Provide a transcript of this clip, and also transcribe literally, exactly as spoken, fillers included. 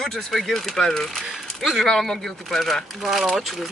Juče svoj guilty pleasure. Uzmi malo mog guilty pleasure. Hvala, hoću da.